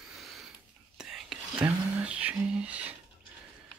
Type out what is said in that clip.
Так, и там у нас что есть?